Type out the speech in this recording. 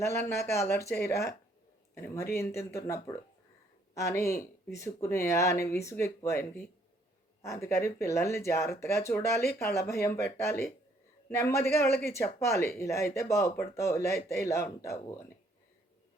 పిల్లలన్నాక అల్లరి చేయరా అని మరీ ఇంత ఇంతున్నప్పుడు అని విసుక్కునే అని విసుగు ఎక్కువ ఆయనకి. అందుకని పిల్లల్ని జాగ్రత్తగా చూడాలి, కళ్ళ భయం పెట్టాలి, నెమ్మదిగా వాళ్ళకి చెప్పాలి, ఇలా అయితే బాగుపడతావు, ఇలా అయితే ఇలా ఉంటావు అని.